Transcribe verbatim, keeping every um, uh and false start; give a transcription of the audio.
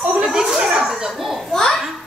ওগুলো দেখে যাব। What?